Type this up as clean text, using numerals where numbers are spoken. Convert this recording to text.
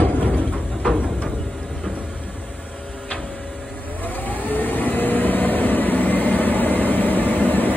(no speech)